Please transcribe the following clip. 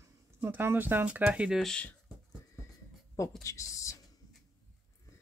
Want anders dan krijg je dus bobbeltjes.